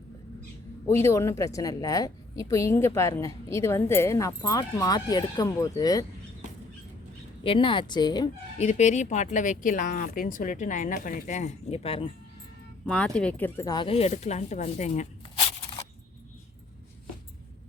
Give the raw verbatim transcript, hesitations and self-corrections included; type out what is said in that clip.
இது ஒன்றும் பிரச்சனை இல்லை. இப்போ இங்கே பாருங்கள், இது வந்து நான் பாட் மாற்றி எடுக்கும்போது என்ன ஆச்சு, இது பெரிய பாட்டில் வைக்கலாம் அப்படின்னு சொல்லிட்டு நான் என்ன பண்ணிட்டேன், இங்கே பாருங்கள், மாற்றி வைக்கிறதுக்காக எடுக்கலான்ட்டு வந்தேங்க.